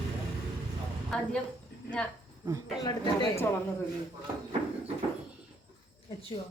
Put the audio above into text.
ആദ്യം ഞാൻ.